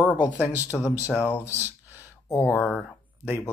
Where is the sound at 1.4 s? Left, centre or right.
Right.